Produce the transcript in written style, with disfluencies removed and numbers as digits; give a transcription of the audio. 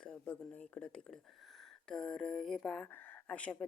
बघणं इकडं तिकडं. तर हे पहा, अशा.